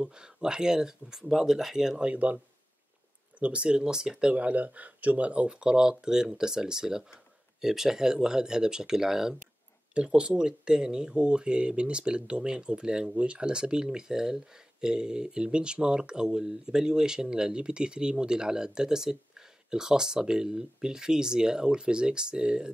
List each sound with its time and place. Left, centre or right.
0.0 s speech: centre
3.3 s speech: right
3.6 s speech: centre
4.3 s speech: right; by 9.4 s centre
9.9 s speech: right